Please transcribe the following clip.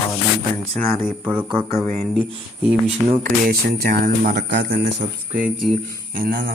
സ്വാഗതം. പെൻഷൻ അറിയിപ്പുകൾക്കൊക്കെ വേണ്ടി ഈ വിഷ്ണു ക്രിയേഷൻ ചാനൽ മറക്കാതെ തന്നെ സബ്സ്ക്രൈബ് ചെയ്യൂ. എന്നാൽ.